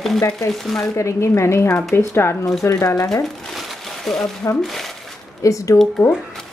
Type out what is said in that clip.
Piping bag का इस्तेमाल करेंगे। मैंने यहाँ पे स्टार नोज़ल डाला है। तो अब हम इस डो को